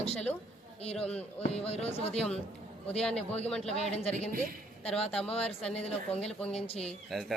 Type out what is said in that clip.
ఈరోజు ఉదయాన్నే భోగి మంటలు వేయడం జరిగింది. తర్వాత అమ్మవారి సన్నిధిలో పొంగెలు పొంగించి.